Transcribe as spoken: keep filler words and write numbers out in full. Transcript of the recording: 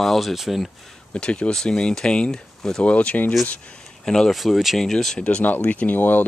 Miles. It's been meticulously maintained with oil changes and other fluid changes. It does not leak any oil.